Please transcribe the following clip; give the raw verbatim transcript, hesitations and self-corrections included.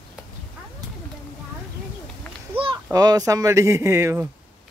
I'm not gonna bend down anyway. What? Oh, somebody.